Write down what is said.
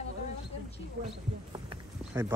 Hey,